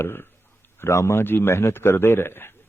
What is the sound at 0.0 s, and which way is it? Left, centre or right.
Speech, left.